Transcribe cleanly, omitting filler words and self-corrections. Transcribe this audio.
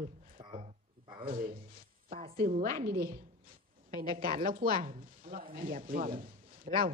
ปลาเลย ปลาซื้อมื้อวานนี่เด้ ให้นากาศลาวคั่ว อร่อยไหม เหยียบพร้อม เล่า